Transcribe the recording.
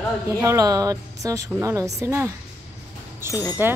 Ces hlau los txog saum no lawm xwb na. Tsis yuav dab.